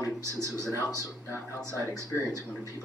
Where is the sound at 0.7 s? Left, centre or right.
Right.